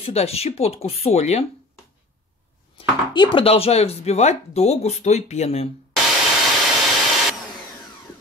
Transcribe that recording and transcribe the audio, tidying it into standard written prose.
Сюда щепотку соли и продолжаю взбивать до густой пены.